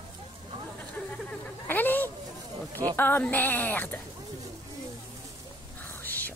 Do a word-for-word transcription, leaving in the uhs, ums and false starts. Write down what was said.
Allez, allez. Ok. Oh merde. Oh, chiant.